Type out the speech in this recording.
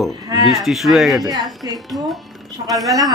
বৃষ্টি শুরু হয়ে গেছে। আজকে একটু সকালবেলা।